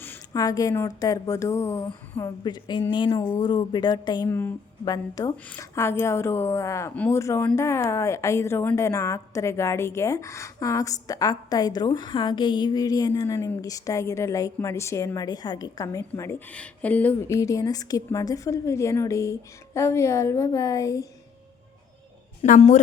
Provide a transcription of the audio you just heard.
ಹಾಗೆ ನೋಡ್ತಾ ಇರ್ಬೋದು, ಇನ್ನೇನು ಊರು ಬಿಡೋ ಟೈಮ್ ಬಂತು. ಹಾಗೆ ಅವರು 3 ರೌಂಡ 5 ರೌಂಡ್ ಏನೋ ಹಾಕ್ತಾರೆ ಗಾಡಿಗೆ, ಹಾಕ್ತಾಯಿದ್ರು. ಹಾಗೆ ಈ ವಿಡಿಯೋನ ನಿಮ್ಗೆ ಇಷ್ಟ ಆಗಿದ್ರೆ ಲೈಕ್ ಮಾಡಿ, ಶೇರ್ ಮಾಡಿ, ಹಾಗೆ ಕಮೆಂಟ್ ಮಾಡಿ. ಎಲ್ಲೂ ವಿಡಿಯೋನ ಸ್ಕಿಪ್ ಮಾಡದೆ ಫುಲ್ ವಿಡಿಯೋ ನೋಡಿ. Love you all, bye. ನಮ್ಮೂರ.